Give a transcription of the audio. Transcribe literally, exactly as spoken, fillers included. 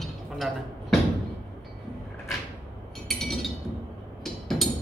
Con đặt này.